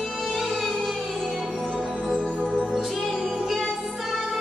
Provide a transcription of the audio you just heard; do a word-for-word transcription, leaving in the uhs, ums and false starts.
जिनके सर।